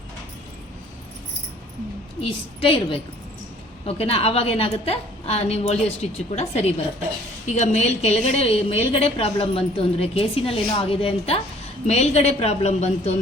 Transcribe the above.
ಇಷ್ಟೇ ಇರಬೇಕು, ಓಕೆನಾ? ಆವಾಗ ಏನಾಗುತ್ತೆ, ನೀವು ಹೊಲಿಯೋ ಸ್ಟಿಚ್ಚು ಕೂಡ ಸರಿ ಬರುತ್ತೆ. ಈಗ ಮೇಲ್ಗಡೆ ಪ್ರಾಬ್ಲಮ್ ಬಂತು ಅಂದರೆ, ಕೇಸಿನಲ್ಲಿ ಏನೋ ಆಗಿದೆ ಅಂತ ಮೇಲ್ಗಡೆ ಪ್ರಾಬ್ಲಮ್ ಬಂತು.